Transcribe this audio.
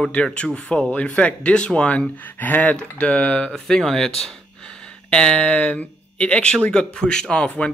They're too full. In fact, this one had the thing on it and it actually got pushed off when